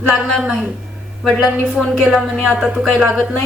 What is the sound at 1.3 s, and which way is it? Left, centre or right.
Speech, centre.